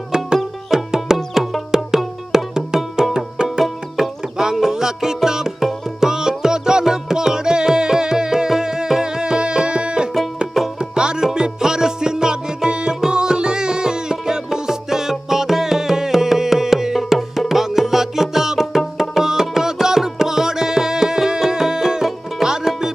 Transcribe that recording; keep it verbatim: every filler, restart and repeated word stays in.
বাংলা কিতাব কতজন পড়ে, আরবি ফার্সি নাগরি বলি কে বুঝতে পারে? বাংলা কিতাব কতজন পড়ে, আরবি।